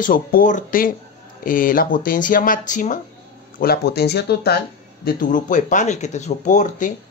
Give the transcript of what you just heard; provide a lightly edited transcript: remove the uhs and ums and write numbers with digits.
Soporte la potencia máxima o la potencia total de tu grupo de panel, que te soporte.